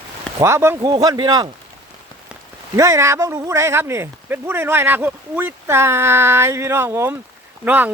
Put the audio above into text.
ขวาเบิ้งคู่คนพี่น้อง เงยหน้าเบิ้งดูผู้ใดครับนี่ เป็นผู้ใดน้อยนะคุณอุ้ยตายพี่น้องผมน้อง